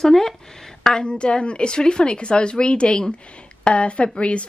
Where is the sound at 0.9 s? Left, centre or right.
Left.